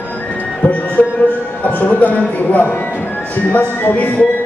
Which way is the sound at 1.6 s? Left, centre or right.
Left.